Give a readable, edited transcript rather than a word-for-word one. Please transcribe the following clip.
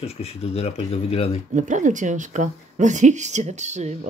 Ciężko się dodrapać do wygranej. Naprawdę ciężko. 23.